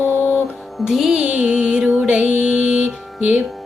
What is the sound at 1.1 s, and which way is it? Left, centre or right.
Music, right.